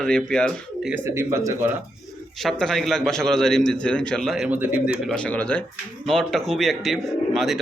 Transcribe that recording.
Pair, ঠিক আছে, ডিম বাচ্চা করা। সপ্তাহখানিক লাখ বাসা করা যায় ডিম দিতে ইনশাল্লাহ। এর মধ্যে ডিম দিয়ে ফেলে বাসা করা যায়। নরটা খুবই অ্যাক্টিভ, মাদিটা।